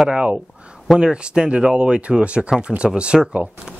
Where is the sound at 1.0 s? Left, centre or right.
Centre.